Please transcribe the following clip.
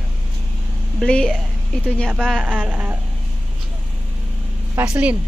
Beli itunya apa, Vaseline.